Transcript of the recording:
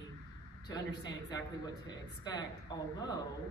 To understand exactly what to expect, although.